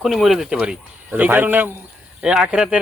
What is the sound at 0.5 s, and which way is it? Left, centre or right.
Speech, centre.